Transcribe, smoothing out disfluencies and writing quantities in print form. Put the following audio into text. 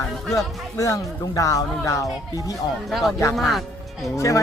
เพื่อเรื่องดวงดาวดวงดาวปีพี่ออก ได้ออกเยอะมาก ใช่ไหม